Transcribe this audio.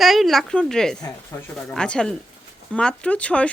টাকায় লাখনো ড্রেস। হ্যাঁ, 600 টাকা। আচ্ছা, মাত্র।